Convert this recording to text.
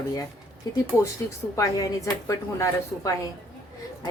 किती पौष्टिक सूप आहे आणि झटपट होणारं सूप आहे.